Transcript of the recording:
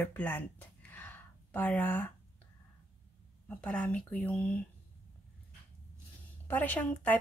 Plant para maparami ko yung para siyang type.